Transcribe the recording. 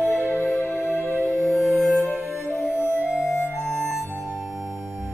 (no speech)